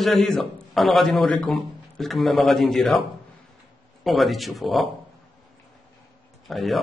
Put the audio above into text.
جاهزة. أنا غادي نوريكم الكمامة غادي نديرها وغادي تشوفوها. هيا.